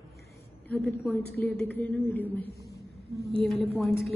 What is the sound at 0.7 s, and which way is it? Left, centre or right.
A woman's voice, centre.